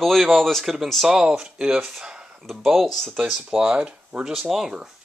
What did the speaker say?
Believe all this could have been solved if the bolts that they supplied were just longer.